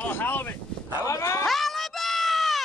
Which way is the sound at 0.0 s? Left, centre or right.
Left.